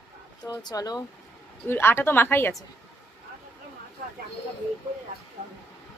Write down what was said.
তো চলো, আটা তো মাখাই আছে।